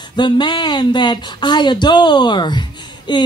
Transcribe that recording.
The man that I adore.